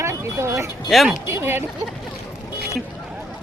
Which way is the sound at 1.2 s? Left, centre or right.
Right.